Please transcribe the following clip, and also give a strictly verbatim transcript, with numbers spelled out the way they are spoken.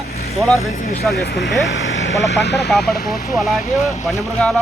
Solar fencing install చేసుకుంటే వాళ్ళ పంటను కాపాడుకోవచ్చు. అలాగే వన్యమృగాల.